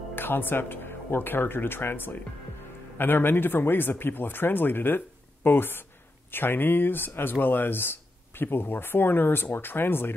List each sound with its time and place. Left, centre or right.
0.1 s speech: left